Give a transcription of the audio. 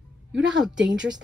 You know how dangerous